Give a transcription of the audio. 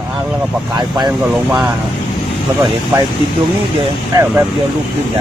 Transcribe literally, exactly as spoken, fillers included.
แล้วก็ประกายไฟมันก็ลงมา แล้วก็เห็นไฟติดตรงนี้เดียวแค่แป๊บเดียวลุกขึ้น.